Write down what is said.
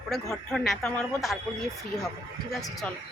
তারপরে ঘর ঠর ন্যাতা মারবো, তারপর গিয়ে ফ্রি হবো, ঠিক আছে? চলো।